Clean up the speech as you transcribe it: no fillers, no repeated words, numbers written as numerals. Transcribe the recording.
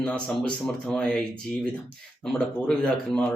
സമ്പൽ സമൃദ്ധമായ ഈ ജീവിതം നമ്മുടെ പൂർവ്വപിതാക്കന്മാരുടെ.